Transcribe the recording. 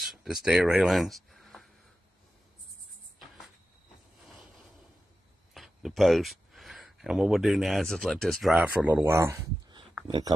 The stair railings, the post. And what we'll do now is just let this dry for a little while. Then come.